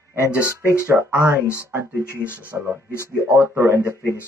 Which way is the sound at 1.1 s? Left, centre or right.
Right.